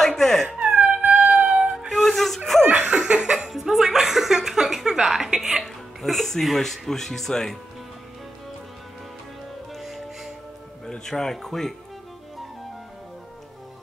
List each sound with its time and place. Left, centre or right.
0.0 s dog: centre
0.5 s music: right
1.0 s music: right
1.6 s music: centre
1.9 s flute: centre
2.7 s laughter: right
3.4 s speech: centre
9.8 s music: centre
11.1 s speech: centre